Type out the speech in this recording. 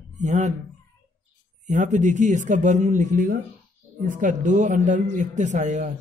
यहाँ पे देखिए इसका वर्गमूल निकलेगा, इसका 2 अंडर रूट 31 आएगा।